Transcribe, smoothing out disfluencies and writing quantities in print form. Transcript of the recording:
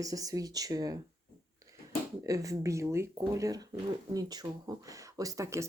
Засвічує в білий колір, ну нічого. Ось так я.